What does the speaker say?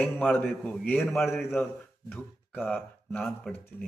ಹೆಂಗೆ ಮಾಡಬೇಕು, ಏನು ಮಾಡಿದ್ರೆ ಇದು ದುಃಖ ನಾನು ಪಡ್ತೀನಿ.